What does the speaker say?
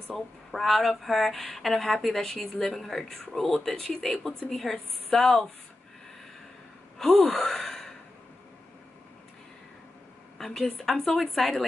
So proud of her, and I'm happy that she's living her truth, that she's able to be herself. Whew. I'm so excited.